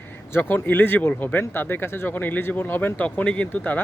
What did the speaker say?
যখন এলিজিবল হবেন, তাদের কাছে যখন এলিজিবল হবেন, তখনই কিন্তু তারা।